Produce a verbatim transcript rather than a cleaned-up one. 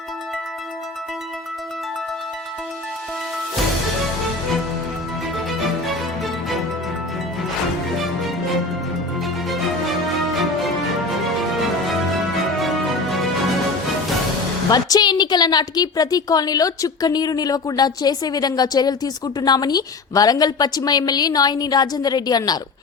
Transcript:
వచ్చే ఎన్నికల నాటికి ప్రతి కాలనీలో చుక్క నీరు నిలవకుండా చేసే విధంగా చర్యలు తీసుకుంటున్నామని వరంగల్ పశ్చిమ ఎమ్మెల్యే నాయిని రాజేందర్ రెడ్డి అన్నారు.